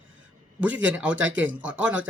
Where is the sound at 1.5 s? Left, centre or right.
Centre.